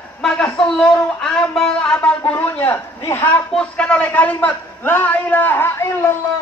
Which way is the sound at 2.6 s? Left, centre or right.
Left.